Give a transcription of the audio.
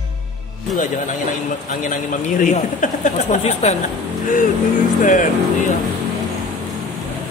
Juga jangan angin-angin mamiri. Iya, harus konsisten. Konsisten. Iya.